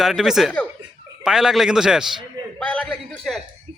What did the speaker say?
আর একটু পিছে, পায়ে লাগলে কিন্তু শেষ। পায়ে লাগলে কিন্তু শেষ।